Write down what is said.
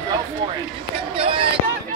Go for it. You can do it.